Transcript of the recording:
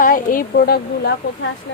এই প্রোডাক্টগুলা কোথায় আসলে?